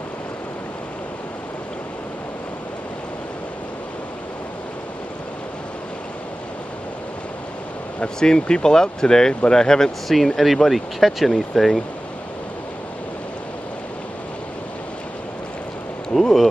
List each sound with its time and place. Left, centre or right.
8.2 s speech: centre
10.0 s speech: centre
16.2 s a sound: centre